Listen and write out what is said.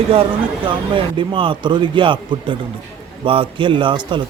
കാരണം നിൽക്കാൻ വേണ്ടി മാത്രം ഒരു ഗ്യാപ്പ് ഇട്ടിട്ടുണ്ട്. ബാക്കി എല്ലാ സ്ഥലത്തും.